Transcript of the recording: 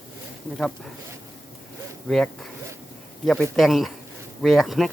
นะครับ แหวก อย่าไปแต่ง แหวกนะ